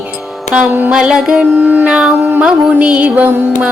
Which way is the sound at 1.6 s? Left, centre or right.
Right.